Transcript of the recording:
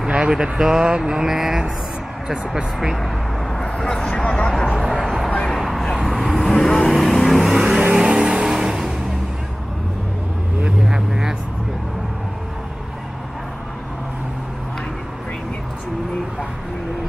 Guy with a dog, no mask, just across the street. Good, they have mask. Good. Bring it to me.